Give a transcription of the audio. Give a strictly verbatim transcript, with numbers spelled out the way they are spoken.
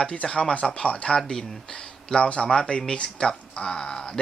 ที่จะเข้ามา support ธาตุดิน เราสามารถไป mix กับ